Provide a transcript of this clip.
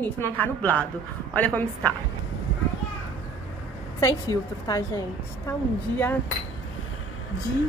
Não tá nublado. Olha como está. Sem filtro, tá, gente? Tá um dia de